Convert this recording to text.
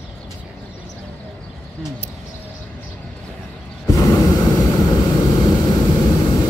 (no speech)